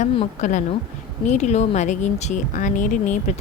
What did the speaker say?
మొక్కలను నీటిలో మరిగించి ఆ నీటిని.